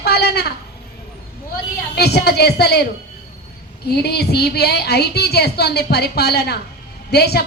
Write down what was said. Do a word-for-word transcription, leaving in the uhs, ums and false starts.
పాలన మోదీ, అమిత్ షా చేస్తలేరు. ED, CBI, IT చేస్తోంది పరిపాలన. దేశ.